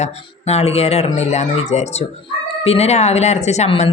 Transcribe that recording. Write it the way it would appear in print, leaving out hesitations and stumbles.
നാളികേരം ഇടണില്ല എന്ന് വിചാരിച്ചു. പിന്നെ രാവിലെ അരച്ച ചമ്മന്തി.